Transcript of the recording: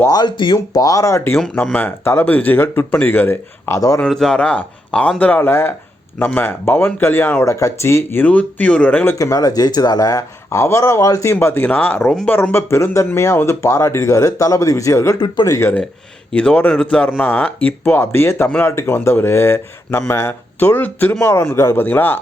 வாழ்த்தியும் பாராட்டியும் நம்ம தளபதி விஜய்கள் ட்வீட் பண்ணியிருக்காரு. அதோட நிறுத்தினாரா? ஆந்திராவில் நம்ம பவன் கல்யாணோட கட்சி 21 இடங்களுக்கு மேலே ஜெயிச்சதால் அவரை வாழ்த்தியும் பார்த்தீங்கன்னா ரொம்ப ரொம்ப பெருந்தன்மையாக வந்து பாராட்டியிருக்காரு தளபதி விஜய் அவர்கள் ட்வீட் பண்ணியிருக்காரு. இதோட நிறுத்தாருன்னா இப்போ அப்படியே தமிழ்நாட்டுக்கு வந்தவர் நம்ம தொல் திருமாவளவன் இருக்காரு பார்த்தீங்களா?